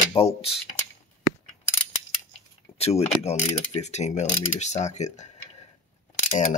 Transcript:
Bolts to it, you're gonna need a 15 millimeter socket and